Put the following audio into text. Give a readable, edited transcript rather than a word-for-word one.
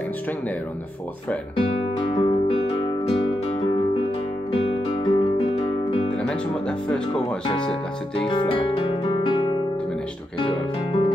Second string there on the fourth fret. Did I mention what that first chord was? That's a D flat diminished, okay, so I have.